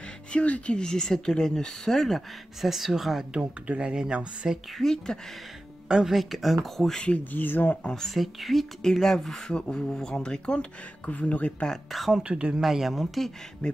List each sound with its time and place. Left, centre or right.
0.3 s speech: left; by 3.3 s centre
3.3 s speech: right
3.9 s speech: centre
4.7 s speech: centre
5.9 s speech: centre
6.1 s speech: centre
7.3 s speech: left
7.8 s speech: centre
8.1 s speech: centre
9.5 s speech: centre
11.9 s speech: centre
12.2 s speech: right
12.5 s speech: centre